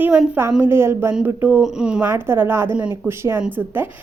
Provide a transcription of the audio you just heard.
ಒಂದು ಫ್ಯಾಮಿಲಿಯಲ್ಲಿ ಬಂದ್ಬಿಟ್ಟು ಮಾಡ್ತಾರಲ್ಲ, ಅದು ನನಗೆ ಖುಷಿ ಅನಿಸುತ್ತೆ.